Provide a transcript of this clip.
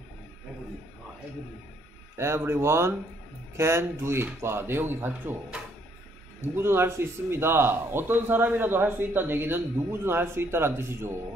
Every. 아, every. Everyone can do it. 와, 내용이 같죠? 누구든 할 수 있습니다. 어떤 사람이라도 할 수 있다는 얘기는 누구든 할 수 있다는 뜻이죠.